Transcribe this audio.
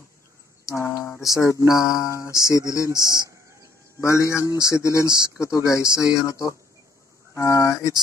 Reserve na CD lens. Bali ang CD lens ko to guys ay ano to,